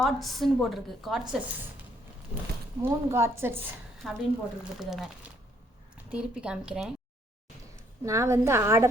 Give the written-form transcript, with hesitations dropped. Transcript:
காட்ஸ்ன்னு போட்டிருக்கு, காட்சஸ், மூன் காட்சஸ் அப்படின்னு போட்டிருக்கு பார்த்துக்கோங்க. திருப்பி காமிக்கிறேன். நான் வந்து ஆர்டர்.